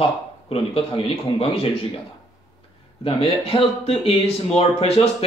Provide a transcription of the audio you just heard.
그러니까 당연히 건강이 제일 중요하다. 그 다음에 health is more precious.